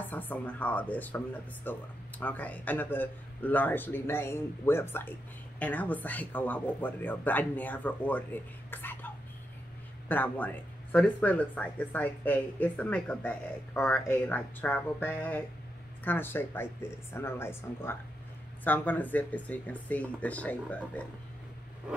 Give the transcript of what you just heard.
I saw someone haul this from another store, okay, another largely named website. And I was like, oh, I want one of them. But I never ordered it because I don't need it. But I wanted it. So this is what it looks like. It's like it's a makeup bag or a like travel bag. It's kind of shaped like this. I know the lights don't go out. So I'm going to zip it so you can see the shape of it.